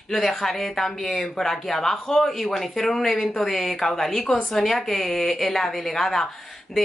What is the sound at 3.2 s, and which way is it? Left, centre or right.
Speech, left.